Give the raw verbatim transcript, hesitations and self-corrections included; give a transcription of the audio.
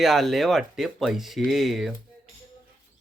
आले वाटते पैसे.